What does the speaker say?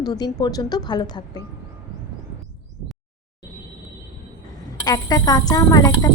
দুদিন পর্যন্ত ভালো থাকবে। একটা কাঁচা আম আর একটা